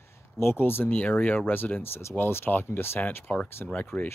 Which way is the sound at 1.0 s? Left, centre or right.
Left.